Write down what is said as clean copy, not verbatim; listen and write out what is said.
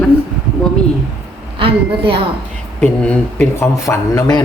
มันบ่มี อั้นเบิดแล้ว เป็นความฝันเนาะแม่